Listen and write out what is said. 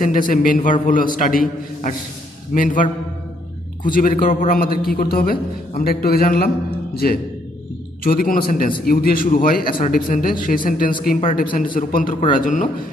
সেন্টেন্সে main verb হলো study. আর main verb খুঁজে বের করার পর আমাদের কী করতে হবে? আমরা একটু আগে জানলাম যে যদি কোনো সেন্টেন্স you দিয়ে শুরু হয়, অ্যাসার্টিভ সেন্টেন্স, সেই সেন্টেন্সকে ইম্পারেটিভ সেন্টেন্সে রূপান্তর করার জন্য।